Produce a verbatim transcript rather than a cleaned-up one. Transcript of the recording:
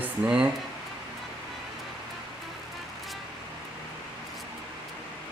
すね。